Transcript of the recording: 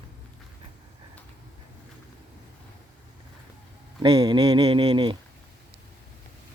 นี่นี่นี่นี่นี่